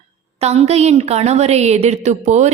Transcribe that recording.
தங்கையின் கணவரை எதிர்த்து போர்.